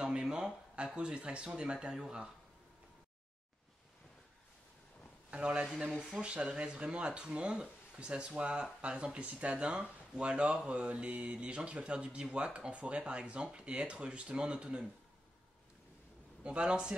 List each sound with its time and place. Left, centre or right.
0.0 s speech: centre
5.3 s speech: right
16.4 s speech: right